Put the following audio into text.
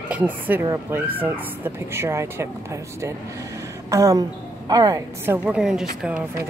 Considerably since the picture I took posted. Alright, so we're going to just go over